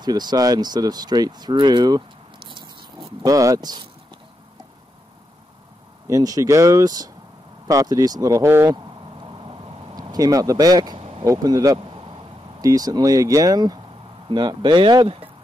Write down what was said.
Through the side instead of straight through, but in she goes. Popped a decent little hole, came out the back, opened it up decently again, not bad.